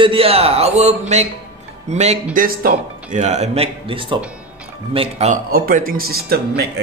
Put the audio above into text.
Dia our Mac desktop. Ya, Mac desktop. Mac operating system Mac.